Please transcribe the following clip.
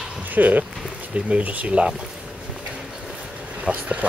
And here to the emergency lamp. That's the plan.